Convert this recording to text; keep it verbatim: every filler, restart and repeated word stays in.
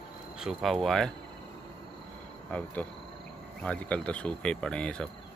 सूखा हुआ है अब तो, आजकल तो सूखे ही पड़े हैं ये सब।